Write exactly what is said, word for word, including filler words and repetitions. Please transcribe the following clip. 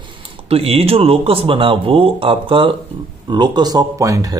तो ये जो लोकस बना वो आपका locus of point है।